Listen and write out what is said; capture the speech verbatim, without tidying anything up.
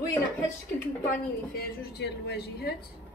زوينة بحال شكل البانيني، فيها جوج ديال الواجهات.